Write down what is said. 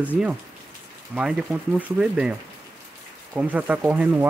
Ó. Mas ainda continua a chover bem, ó. Como já tá correndo.